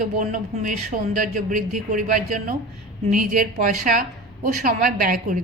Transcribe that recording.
বন্যভূমির সৌন্দর্য বৃদ্ধি করিবার জন্য নিজের পয়সা ও সময় ব্যয় করিত।